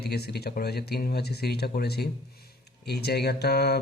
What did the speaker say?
দিকে সিঁড়িটা করা হয়েছে, তিন ভাঁজে সিঁড়িটা করেছি। এই জায়গাটা।